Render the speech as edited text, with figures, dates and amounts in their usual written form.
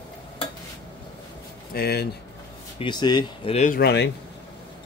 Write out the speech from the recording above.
And you can see it is running.